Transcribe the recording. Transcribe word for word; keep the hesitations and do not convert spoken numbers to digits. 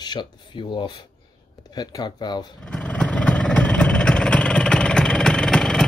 Shut the fuel off at the petcock valve.